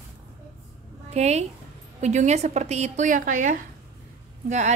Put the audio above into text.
Oke, ujungnya seperti itu ya kak ya. Nggak.